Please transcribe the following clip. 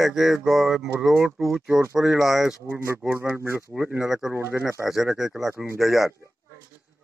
कि मरदोल टू चोरपुर जेह्ड़ा ऐ school, government middle school, इन्ना तक रोड दे ने पैसे रक्खे 1,49,000 रपेआ।